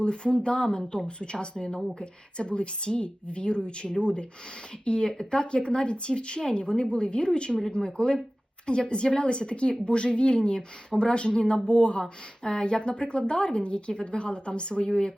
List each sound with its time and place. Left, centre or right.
0.0 s speech: left